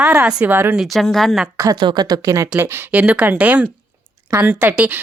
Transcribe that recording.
రాశి వారు నిజంగా నక్క తోక తొక్కినట్లే. ఎందుకంటే అంతటి